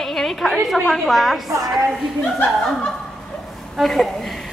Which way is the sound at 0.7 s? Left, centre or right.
Centre.